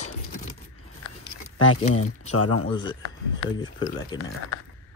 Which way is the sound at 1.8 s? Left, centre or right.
Centre.